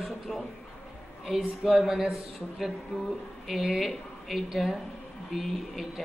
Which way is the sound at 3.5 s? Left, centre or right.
Centre.